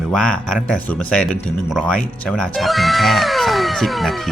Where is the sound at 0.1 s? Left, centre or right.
Centre.